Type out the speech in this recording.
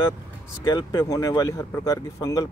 Scalp पे होने वाली हर प्रकार की फंगल।